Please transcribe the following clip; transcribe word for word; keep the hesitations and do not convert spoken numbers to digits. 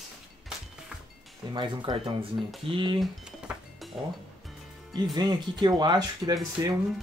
Tem mais um cartãozinho aqui, ó. E vem aqui que eu acho que deve ser um